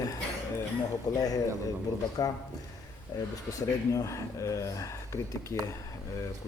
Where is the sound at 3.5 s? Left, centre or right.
Left.